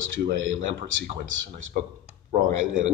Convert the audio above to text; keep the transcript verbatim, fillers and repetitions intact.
To a Lamport sequence, and I spoke wrong. I did.